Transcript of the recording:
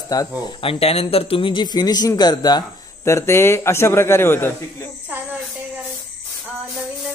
असतात आणि त्यानंतर तुम्ही जी फिनिशिंग करता तर ते अशा प्रकारे होतं. खूप छान वाटतंय, कारण नवीन.